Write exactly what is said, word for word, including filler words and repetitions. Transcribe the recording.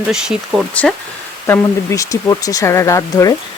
শীত করছে, তার মধ্যে বৃষ্টি পড়ছে সারা রাত ধরে।